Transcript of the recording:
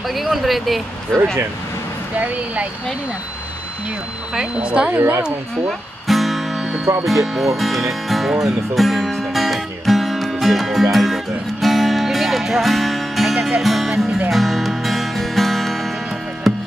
Pag-ingon ready. Virgin. Very like Ready na. New. Okay? What, It's starting now. your iPhone 4? You can probably get more in the Philippines than you can here. Because they're more valuable there. You need a drum. I can sell for 20 there. I'm selling it for 20.